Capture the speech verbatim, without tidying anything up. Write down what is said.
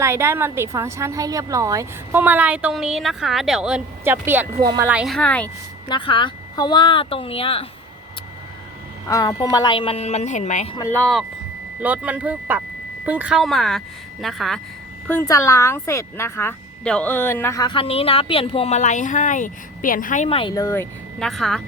ลัยได้ multifunction ให้เรียบร้อย พวงมาลัยตรงนี้นะคะ เดี๋ยวเอิญจะเปลี่ยนพวงมาลัยให้นะคะ เพราะว่าตรงเนี้ย อ่าพวงมาลัยมันมันเห็นไหมมันลอก รถมันเพิ่งปรับเพิ่งเข้ามานะคะ เพิ่งจะล้างเสร็จนะคะ เดี๋ยวเอิญนะคะคันนี้นะเปลี่ยนพวงมาลัยให้เปลี่ยนให้ใหม่เลยนะคะ